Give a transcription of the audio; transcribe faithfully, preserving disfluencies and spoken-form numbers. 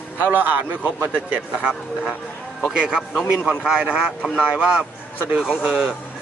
ถ้าเราอ่านไม่ครบมันจะเจ็บนะครับนะฮะโอเคครับน้องมินผ่อนคลายนะฮะทำนายว่าสะดือของเธอ